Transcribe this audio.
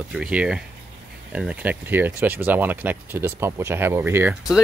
Through here and then connect it here, especially because I want to connect it to this pump, which I have over here. So there